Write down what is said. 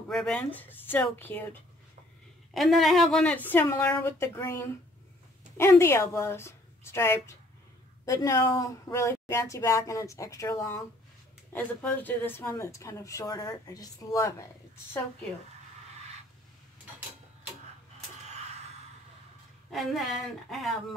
ribbons. So cute. And then I have one that's similar with the green and the elbows striped, but no really fancy back, and it's extra long, as opposed to this one that's kind of shorter. I just love it. It's so cute. And then I have